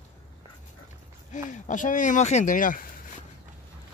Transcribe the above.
Allá viene más gente, mirá.